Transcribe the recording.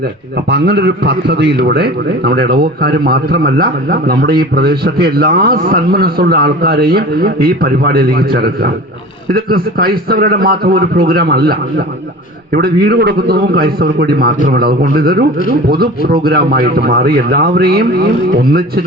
അപ്പൊ അങ്ങനെ ഒരു പദ്ധതിയിലൂടെ നമ്മുടെ ഇടവക്കാർ മാത്രമല്ല, നമ്മുടെ ഈ പ്രദേശത്തെ എല്ലാ സന്മനസ്സുള്ള ആൾക്കാരെയും ഈ പരിപാടിയിലേക്ക് ചേർക്കുക. ഇത് ക്രൈസ്തവരുടെ മാത്രം ഒരു പ്രോഗ്രാം അല്ല. ഇവിടെ വീട് കൊടുക്കുന്നതും ക്രൈസ്തവർക്ക് വേണ്ടി മാത്രമല്ല. അതുകൊണ്ട് ഇതൊരു പൊതു പ്രോഗ്രാമായിട്ട് മാറി എല്ലാവരെയും ഒന്നിച്ച്.